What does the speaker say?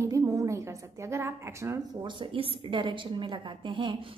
भी मूव नहीं कर सकते। अगर आप एक्सटर्नल फोर्स इस डायरेक्शन में लगाते हैं।